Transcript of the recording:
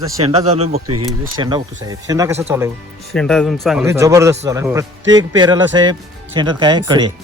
शेंडा चालू बघतोय, ही शेंडा बघतो साहेब, शेंडा कसा चालू आहे? शेंडा अजून चांगला अगदी जबरदस्त चालू आहे. हो. प्रत्येक पेराला साहेब शेंड्यात काय आहे? कडे.